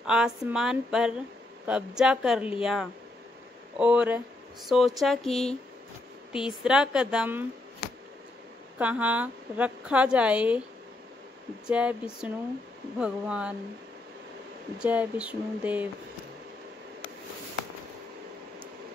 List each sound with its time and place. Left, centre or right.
0.0 s a woman's voice: centre
8.7 s a woman's voice: centre
11.6 s a woman's voice: centre
14.8 s a sound: centre